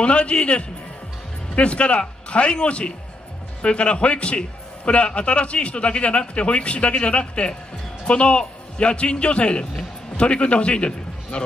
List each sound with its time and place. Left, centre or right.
0.0 s a man's voice: left